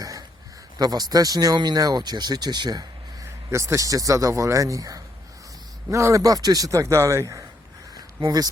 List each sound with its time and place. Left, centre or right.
0.0 s a sound: right
0.8 s speech: right
3.5 s a man's voice: right
8.2 s speech: right